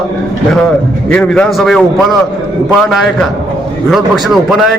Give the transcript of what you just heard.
ಏನು ವಿಧಾನಸಭೆಯ ಉಪನಾಯಕ, ವಿರೋಧ ಪಕ್ಷದ ಉಪನಾಯಕ.